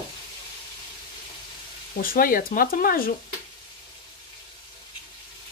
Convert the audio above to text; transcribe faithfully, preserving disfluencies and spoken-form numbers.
وشوية طماطم معجون.